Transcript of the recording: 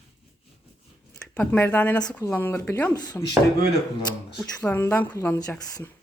Bak merdane nasıl kullanılır biliyor musun? İşte böyle kullanılır. Uçlarından kullanacaksın.